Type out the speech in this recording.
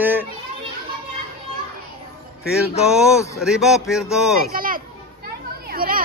फिरदौस, रिबा फिरदौस। गलत।